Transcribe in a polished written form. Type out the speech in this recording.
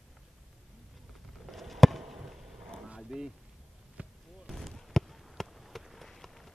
Albi.